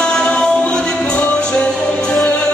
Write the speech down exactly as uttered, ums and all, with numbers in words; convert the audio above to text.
À l'ombre des projecteurs.